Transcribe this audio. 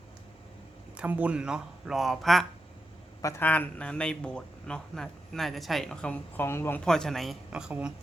ทำบุญเนาะหล่อพระ ประธานนะในโบสถ์เนาะน่าจะใช่เนาะครับของหลวงพ่อไฉนเนาะครับผม